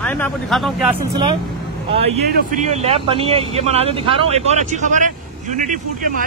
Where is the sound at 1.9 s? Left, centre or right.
Centre.